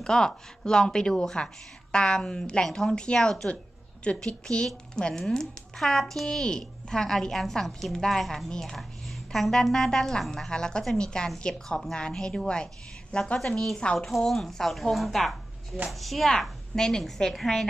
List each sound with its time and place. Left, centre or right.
0.0 s a woman's voice: centre
13.9 s a woman's voice: centre
16.3 s speech: centre